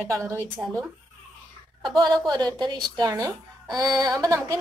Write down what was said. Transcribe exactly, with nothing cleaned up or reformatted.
Colour വെച്ചാലും. അപ്പോൾ അതൊക്കെ ഓരോരുത്തരുടെ ഇഷ്ടമാണ്. അപ്പോൾ നമുക്ക്.